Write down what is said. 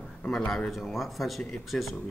အဲ့မှာလာပြီးတော့ကျွန်တော်က function exit ဆိုပြီး